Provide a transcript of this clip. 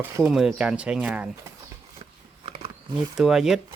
คู่มือการใช้งาน มีตัวยึด